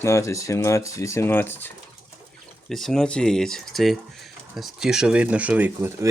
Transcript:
15, 17, 18. 18 яєць. Це ті, що видно, що виклад.